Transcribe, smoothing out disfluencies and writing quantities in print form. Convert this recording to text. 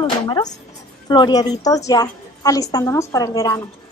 Los números floreaditos ya, alistándonos para el verano.